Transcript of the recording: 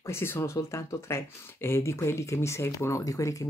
Questi sono soltanto tre di quelli che mi seguono, di quelli che mi